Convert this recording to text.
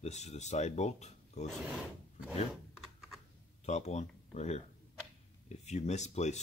This is the side bolt, goes from here, top one right here. If you misplace